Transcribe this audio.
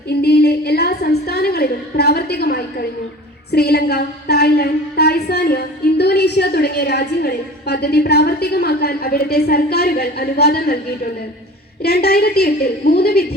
ഇന്ത്യയിലെ എല്ലാ സംസ്ഥാനങ്ങളിലും പ്രാവർത്തികമായി കഴിഞ്ഞു. ശ്രീലങ്ക, തായ്ലാന്റ്, ടാൻസാനിയ, ഇന്തോനേഷ്യ തുടങ്ങിയ രാജ്യങ്ങളിൽ പദ്ധതി പ്രാവർത്തികമാക്കാൻ അവിടുത്തെ സർക്കാരുകൾ അനുവാദം നൽകിയിട്ടുണ്ട്. 2008-ൽ 3.